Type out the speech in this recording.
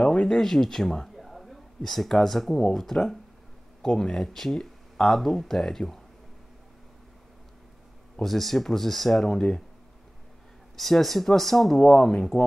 Ilegítima e se casa com outra, comete adultério. Os discípulos disseram-lhe: se a situação do homem com a